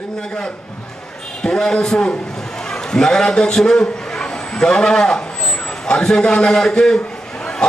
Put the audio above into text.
Karimnagar TRS నగరాధ్యక్షులు గౌరవ హరిశంకరన్న గారికి.